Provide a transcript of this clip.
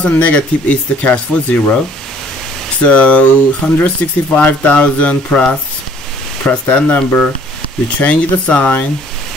Negative is the cash flow zero. So 165,000 press that number, you change the sign.